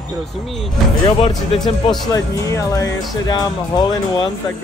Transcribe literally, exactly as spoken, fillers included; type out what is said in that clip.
Rozumíš? Tak jo, borci, teď jsem poslední, ale jestli dám hole in one, tak.